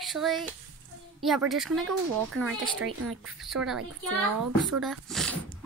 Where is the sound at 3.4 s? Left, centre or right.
Centre.